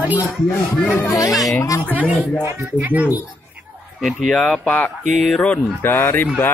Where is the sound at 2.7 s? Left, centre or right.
Right.